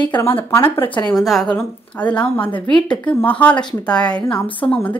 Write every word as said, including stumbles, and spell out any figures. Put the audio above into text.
சீக்கிரமாக அந்த பணப்பிரச்சனை வந்து அகலும். அது இல்லாமல் அந்த வீட்டுக்கு மகாலட்சுமி தாயாரின் அம்சமும் வந்து.